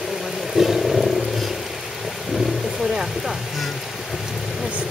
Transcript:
Och vad heter det? Och får äta.